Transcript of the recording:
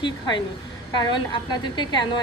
ঠিক হয়নি, কারণ আপনাদেরকে কেন।